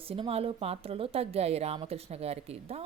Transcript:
సినిమాలు, పాత్రలు తగ్గాయి రామకృష్ణ గారికి.